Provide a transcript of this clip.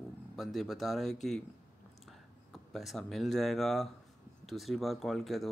बंदे बता रहे कि पैसा मिल जाएगा। दूसरी बार कॉल किया तो।